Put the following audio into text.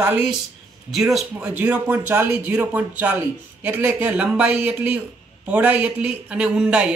40, 0, 0.40, 0.40, એટલે કે લંબાઈ એટલી, પહોળાઈ એટલી અને ઊંડાઈ.